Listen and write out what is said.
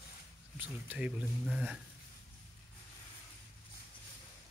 Some sort of table in there.